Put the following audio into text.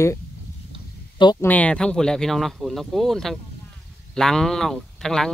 ตกแน่ทั้งพู้นแหละพี่น้องเนาะ พู้นทั้งพู้น ทั้งหลังน้อง ทั้งหลัง